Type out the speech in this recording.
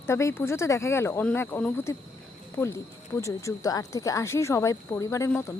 তবে এই পুজোতে দেখা গেল অন্য এক অনুভূতি। পল্লী পুজোয় যুক্ত 8 থেকে 80 সবাই পরিবারের মতন।